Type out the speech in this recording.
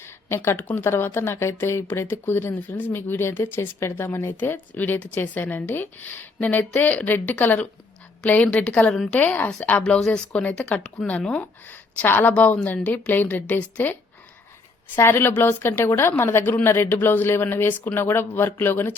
నేను కట్టుకున్న తర్వాత నాకైతే ఇప్పుడైతే కుదిరింది ఫ్రెండ్స్. మీకు వీడియో అయితే చేసి పెడదామని అయితే వీడియో అయితే చేశానండి. నేనైతే red colour, plain red colour ఉంటే ఆ బ్లౌజ్ వేసుకొని అయితే కట్టుకున్నాను. చాలా బాగుందండి ప్లెయిన్ రెడ్ వేస్తే. శారీలో బ్లౌజ్ కంటే కూడా మన దగ్గర ఉన్న రెడ్ బ్లౌజులు ఏమన్నా వేసుకున్నా కూడా వర్క్లో కానీ.